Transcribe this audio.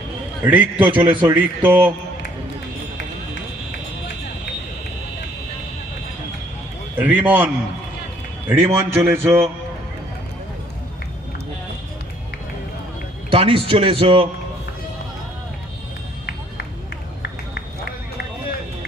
রিক্ত চলে এসো, রিক্ত। রিমন, রিমন চলে এসো। তানিশ চলে এসো।